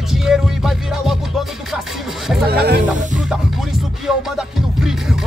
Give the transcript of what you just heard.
Dinheiro e vai virar logo dono do cassino. Essa é a vida bruta, por isso que eu mando aqui no free.